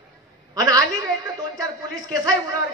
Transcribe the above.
आणि आली वेळ तर दोन चार पोलीस केसाही उरावर.